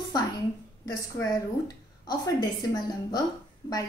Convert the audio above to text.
Find the square root of a decimal number by